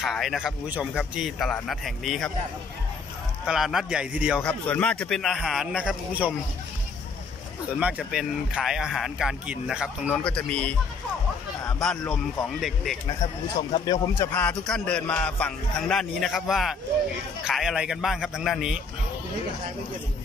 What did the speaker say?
ขายนะครับคุณผู้ชมครับที่ตลาดนัดแห่งนี้ครับ ตลาดนัดใหญ่ทีเดียวครับ ส่วนมากจะเป็นอาหารนะครับคุณผู้ชม ส่วนมากจะเป็นขายอาหารการกินนะครับ ตรงโน้นก็จะมี บ้านลมของเด็กๆนะครับคุณผู้ชมครับเดี๋ยวผมจะพาทุกท่านเดินมาฝั่งทางด้านนี้นะครับ ว่า ขายอะไรกันบ้างครับทางด้านนี้